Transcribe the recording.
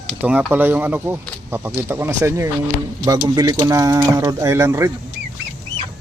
Ito nga pala yung ano ko, papakita ko na sa inyo yung bagong bili ko na Rhode Island Red.